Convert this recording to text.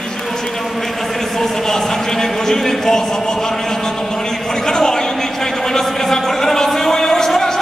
25周年を迎えたセレッソ大阪、30年、50年とサポーターの皆さんと共にこれからも歩んでいきたいと思います。皆さん、これからも熱い応援よろしくお願いします。